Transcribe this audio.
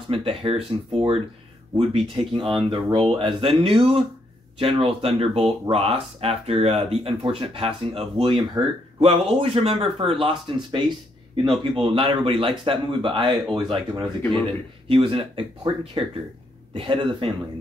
That Harrison Ford would be taking on the role as the new General Thunderbolt Ross after the unfortunate passing of William Hurt, who I will always remember for Lost in Space. Even though not everybody likes that movie, but I always liked it when I was a kid. And he was an important character, the head of the family.